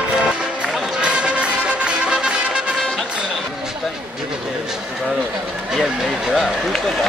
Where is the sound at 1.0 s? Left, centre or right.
Centre.